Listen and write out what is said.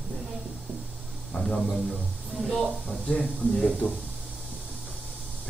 네. 맞냐 안 맞냐? 네. 맞지? 그럼 몇 도?